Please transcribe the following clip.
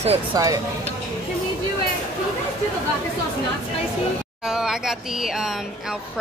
So excited. Can we do it? Can you guys do the vodka sauce not spicy? Oh, I got the Alfredo.